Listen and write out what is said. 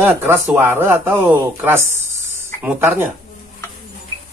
Keras suara atau keras mutarnya?